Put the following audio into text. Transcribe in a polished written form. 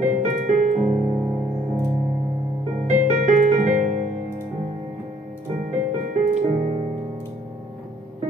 (no speech)